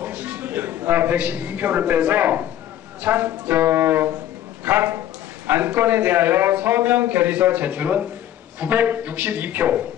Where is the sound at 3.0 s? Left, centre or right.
Right.